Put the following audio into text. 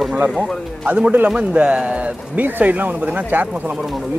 நல்லாயிருக்கும். அது மட்டும் இல்லாமல் இந்த பீச் சைட்லாம் வந்து பார்த்தீங்கன்னா சாட் மசாலா மாதிரி ஒன்று.